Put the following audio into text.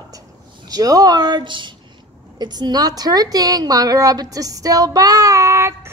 George, it's not hurting. Mommy Rabbit is still back.